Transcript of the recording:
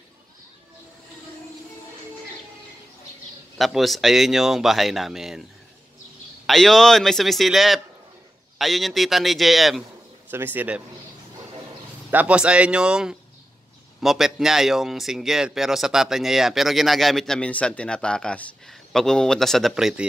Tapos, ayun yung bahay namin. Ayun, may sumisilip. Ayun yung tita ni JM. Sumisilip. Tapos, ayun yung moped niya, yung single. Pero sa tatay niya yan. Pero ginagamit niya minsan, tinatakas. Pag pumupunta sa The Pretty.